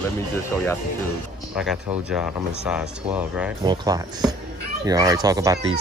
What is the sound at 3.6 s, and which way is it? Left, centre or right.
Speech, centre.